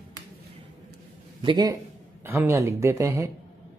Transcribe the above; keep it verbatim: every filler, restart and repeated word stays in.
देखें, हम यहाँ लिख देते हैं।